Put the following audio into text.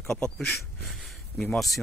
Kapatmış. Mimar Sinan.